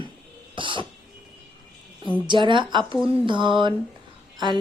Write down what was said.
যারা আপন ধন।